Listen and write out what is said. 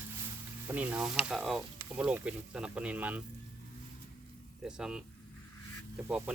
ปลานิลเฮา เฮาก็เอามาลงเป็นสำหรับปลานิลมัน แต่สำจะบอกปลา